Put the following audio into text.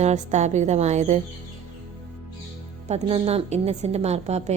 സ്ഥാപിതമായത്. 11-ാം ഇന്നസെന്റ് മാർപ്പാപ്പ.